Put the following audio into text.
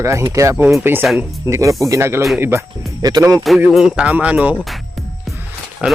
Kaya po yung pinsan, hindi ko na po ginagalaw yung iba. Ito naman po yung tama, no? Ano?